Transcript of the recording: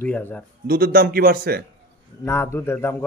2000। দুধের দাম কি বাড়ছে? না, দুধের দাম।